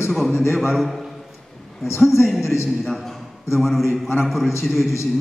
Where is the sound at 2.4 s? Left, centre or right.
Left.